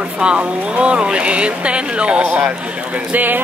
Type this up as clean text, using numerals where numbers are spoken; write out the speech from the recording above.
Por favor, oriéntenlo.